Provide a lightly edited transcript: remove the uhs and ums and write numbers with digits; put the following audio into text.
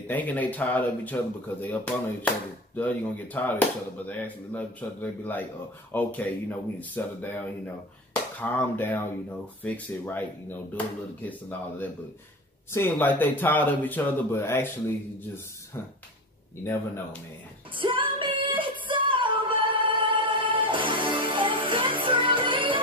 Thinking they tired of each other because they up on each other. You're gonna get tired of each other, but they actually love each other. They be like, okay, you know, we need to settle down, you know, calm down, you know, fix it right, you know, do a little kiss and all of that. But seems like they tired of each other, but actually you just, you never know, man. Tell me it's over. If it's really